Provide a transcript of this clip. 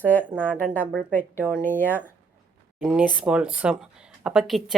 നാടൻ double petunia, tennis balsam. അപ്പോൾ kitchen.